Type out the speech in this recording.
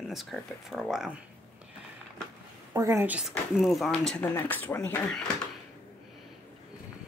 In this carpet for a while. We're going to just move on to the next one here.